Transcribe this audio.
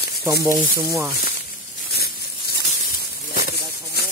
Sombong semua.